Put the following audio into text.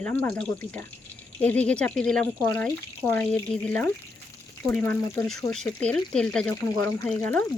দিলাম বাঁধাকপিটা। এদিকে চাপিয়ে দিলাম কড়াই, কড়াইয়ে দিয়ে দিলাম পরিমাণ মতন সর্ষে তেল। তেলটা যখন গরম হয়ে গেল,